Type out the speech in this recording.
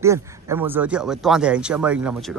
Tiên em muốn giới thiệu với toàn thể anh chị em mình là một chiếc.